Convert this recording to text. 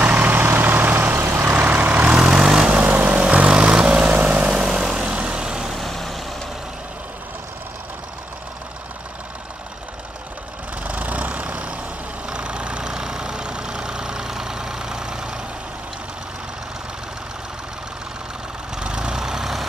(no speech)